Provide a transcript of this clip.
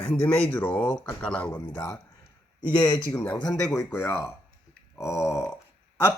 핸드메이드로 깎아놓은 겁니다. 이게 지금 양산되고 있고요. 앞